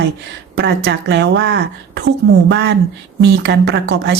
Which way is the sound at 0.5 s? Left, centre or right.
Right.